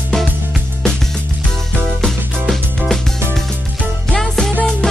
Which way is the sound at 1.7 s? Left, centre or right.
Centre.